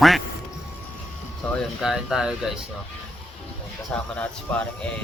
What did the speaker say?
So ayun, kain tayo guys, no. Ayun, kasama natin si parang.